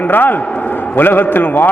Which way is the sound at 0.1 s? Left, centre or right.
Left.